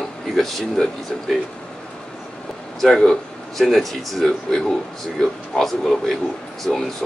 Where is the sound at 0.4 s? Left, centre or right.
Centre.